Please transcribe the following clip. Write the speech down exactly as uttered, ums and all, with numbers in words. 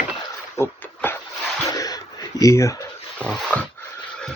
Оп. І так.